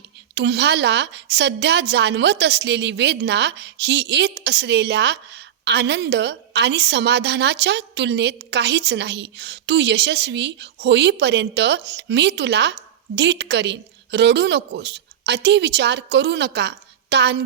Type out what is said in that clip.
तुम्हाला सध्या जाणवत असलेली वेदना ही येत असलेल्या आनंद आणि समाधानाच्या तुलनेत काहीच नाही. तू यशस्वी होईपर्यंत मी तुला धीट करीन. रडू नकोस, अतिविचार करू नका, ताण.